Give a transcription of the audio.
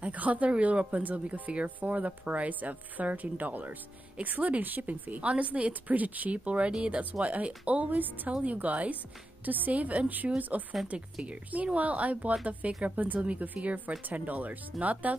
I got the real Rapunzel Miko figure for the price of $13, excluding shipping fee. Honestly, it's pretty cheap already. That's why I always tell you guys to save and choose authentic figures. Meanwhile, I bought the fake Rapunzel Miko figure for $10. Not that